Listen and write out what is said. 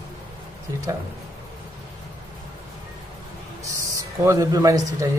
Theta, cos 90 minus theta.